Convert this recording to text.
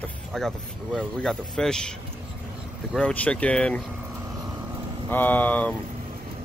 We got the fish, the grilled chicken.